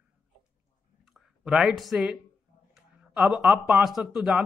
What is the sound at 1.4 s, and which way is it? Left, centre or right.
Speech, centre.